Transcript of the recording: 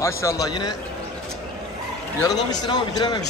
Maşallah yine yaralamışsın ama bitirememişsin.